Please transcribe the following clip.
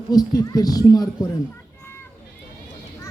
অস্তিত্বের সুমার করে না।